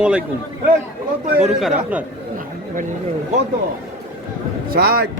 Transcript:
আলাইকুম। গরু কার আপনার? কত? 60।